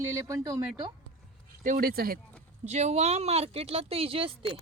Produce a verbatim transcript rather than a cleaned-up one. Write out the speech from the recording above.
पण टोमॅटो तेवढेच आहेत. जेव्हा मार्केटला तेजी असते.